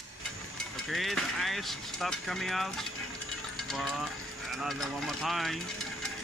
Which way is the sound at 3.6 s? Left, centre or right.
Centre.